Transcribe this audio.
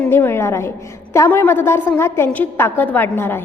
संधी मिळणार आहे. त्यामुळे मतदारसंघात त्यांची ताकद वाढणार आहे.